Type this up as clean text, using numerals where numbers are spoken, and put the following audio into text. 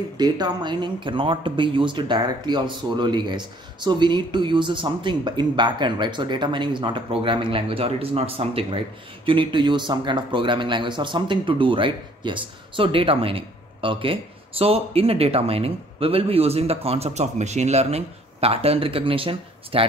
Data mining cannot be used directly or solely, guys. So we need to use something in backend, right? So data mining is not a programming language, or it is not something, right? You need to use some kind of programming language or something to do, right? Yes. So data mining. Okay. So in a data mining, we will be using the concepts of machine learning, pattern recognition,